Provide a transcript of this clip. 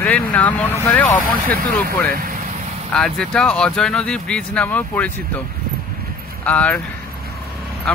নাম অনুসারে অমন সেতুর উপরে, আর যেটা অজয় নদী ব্রিজ নামেও পরিচিত। আর।